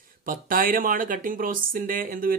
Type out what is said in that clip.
10,000 ആണ് കട്ടിംഗ് പ്രോസസ്സിന്റെ എന്ത്?